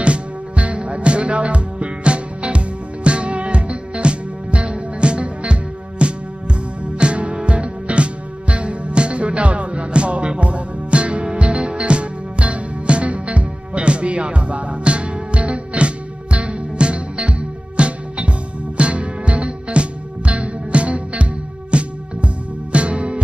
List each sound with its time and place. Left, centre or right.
0.0 s music: right